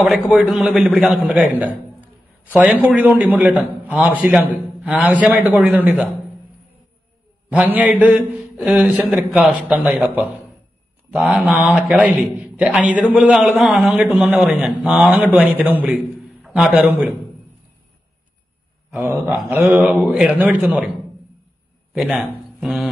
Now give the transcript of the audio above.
അവിടേക്ക് പോയിട്ട് നമ്മൾ വെല്ലുവിളിക്കാൻ നിൽക്കേണ്ട കാര്യമുണ്ട്. സ്വയം കുഴി തോണ്ടി മുരളിയേട്ടൻ, ആവശ്യമില്ലാണ്ട് ആവശ്യമായിട്ട് കുഴി തോണ്ടിയതാ. ഭംഗിയായിട്ട് എന്തൊരു കഷ്ടണ്ടായിടപ്പ. താ നാണക്കേടായില്ലേ? അനീതിയുടെ മുമ്പിൽ താങ്കൾ നാണം കിട്ടും തന്നെ പറയും ഞാൻ. നാണം കിട്ടും അനീതിയുടെ മുമ്പിൽ, നാട്ടുകാരുടെ മുമ്പിലും. അപ്പൊ താങ്കള് ഇരന്ന് മേടിച്ചെന്ന് പറയും. പിന്നെ.